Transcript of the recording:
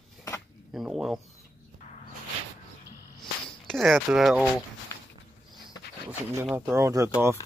in the oil. Okay, after that all, then after all dripped off.